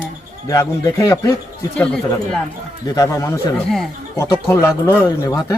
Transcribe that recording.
দিয়ে আগুন দেখেই আপনি চিৎকার করতে লাগলেন, দিয়ে তারপর মানুষ এলো। হ্যাঁ। কতক্ষণ লাগলো এই নেভাতে?